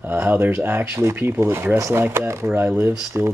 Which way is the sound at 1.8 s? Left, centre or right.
Right.